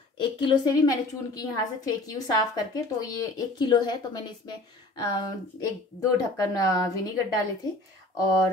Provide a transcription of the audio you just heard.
1 kilo से भी मैंने चुन की यहाँ से फेंकी हूँ साफ करके, तो ये 1 किलो है। तो मैंने इसमें 1-2 ढक्कन विनीगर डाले थे। और।